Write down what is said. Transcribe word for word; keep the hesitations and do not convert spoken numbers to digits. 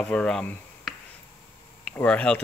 Our um, where our health.